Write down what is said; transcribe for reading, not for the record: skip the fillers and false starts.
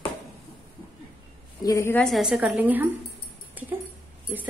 ये देखिए गाइस, ऐसे कर लेंगे हम, ठीक है। इस